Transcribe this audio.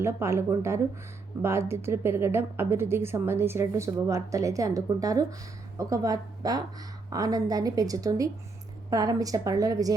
పాల్గొంటారు. బాధ్యతలు పెరగడం, అభివృద్ధికి సంబంధించినటువంటి శుభవార్తలు అయితే అందుకుంటారు. ఒక వార్త ఆనందాన్ని పెంచుతుంది. ప్రారంభించిన పనులలో విజయ.